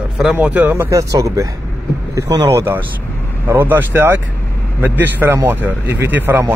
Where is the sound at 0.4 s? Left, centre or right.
Centre.